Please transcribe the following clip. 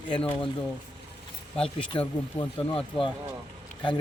ಏನೋ ಒಂದು ಬಾಲಕೃಷ್ಣವ್ರ ಗುಂಪು ಅಂತನೋ ಅಥವಾ ಕಾಂಗ್ರೆಸ್.